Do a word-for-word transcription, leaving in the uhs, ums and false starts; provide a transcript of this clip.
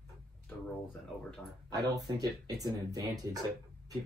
The rules and overtime. I don't think it, it's an advantage that people.